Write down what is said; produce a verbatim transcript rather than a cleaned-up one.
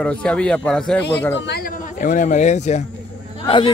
Pero sí había para hacer, porque es una emergencia. Así.